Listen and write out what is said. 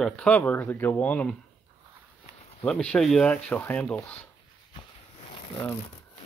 A cover that go on them. Let me show you the actual handles.